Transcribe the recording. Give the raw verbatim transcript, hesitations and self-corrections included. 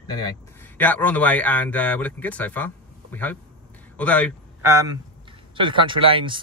Anyway, yeah, we're on the way and uh, we're looking good so far, we hope. Although, um, through the country lanes,